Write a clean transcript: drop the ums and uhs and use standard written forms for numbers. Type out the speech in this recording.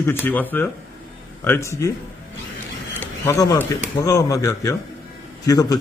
그치, 왔어요? 알치기? 과감하게, 과감하게 할게요. 뒤에서부터.